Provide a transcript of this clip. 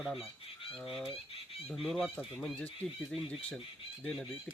धनुर्वाताचं म्हणजेच TTचं इंजेक्शन देणं बी.